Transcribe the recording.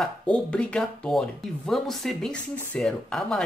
Obrigatório. E vamos ser bem sinceros, a